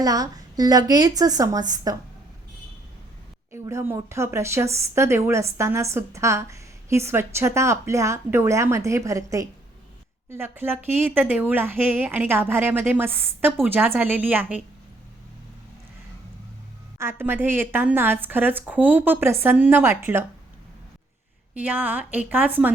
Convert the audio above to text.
लगेच समजतं. एवढं मोठं प्रशस्त देऊळ असताना सुद्धा ही स्वच्छता आपल्या डोळ्यामध्ये भरते. लखलखीत देऊळ आहे आणि गाभाऱ्यामध्ये मस्त पूजा झालेली आहे. आतमध्ये येतानाच खरंच खूप प्रसन्न वाटलं. या एकाच.